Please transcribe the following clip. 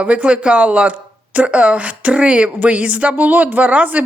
Викликала три виїзда було, два рази.